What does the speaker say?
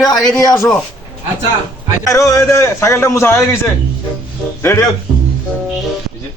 আগে দিয়ে আসো। আচ্ছা। আরে এই যে সাইকেলটা মুছা হয়ে গেছে, রেডি।